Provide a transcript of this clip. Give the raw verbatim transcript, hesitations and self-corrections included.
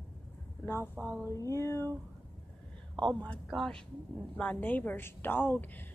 And I'll follow you. Oh my gosh, my neighbor's dog.